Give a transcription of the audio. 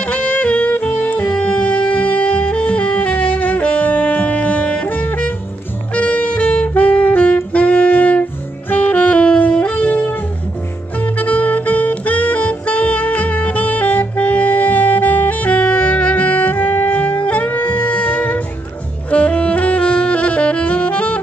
(no speech)